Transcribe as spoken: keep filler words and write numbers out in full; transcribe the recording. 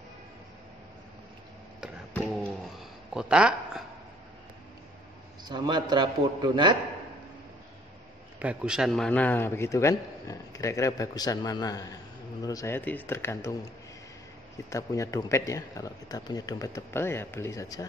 Trapo kotak sama trapo donat, bagusan mana begitu kan? Nah, kira-kira bagusan mana? Menurut saya itu tergantung kita punya dompet ya. Kalau kita punya dompet tebal ya beli saja.